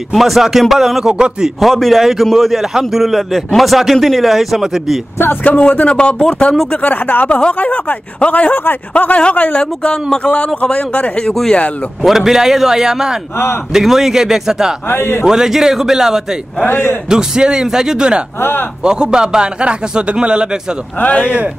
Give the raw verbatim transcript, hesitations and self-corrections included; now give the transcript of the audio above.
Masaakiin badanna ka goti hoob Ilaahay ka moodi, alxamdulillah dheh, masaakiintin Ilaahay samata biye. Saas kama wadana baabuurtan mugga qarax dhacaba hoqay hoqay hoqay hoqay hoqay hoqay leh, muggaan maqlaan u qaba in qaraxi igu yaallo. War bilaayadu ayaamahan degmooyinkay beegsataa, wadajiray ku bilaabatay, dugsiyada iyo masaajiduna waa ku baaba'an qarax kastoo degmo lala beegsado.